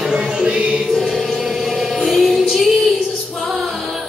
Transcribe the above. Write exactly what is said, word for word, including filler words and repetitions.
When Jesus was.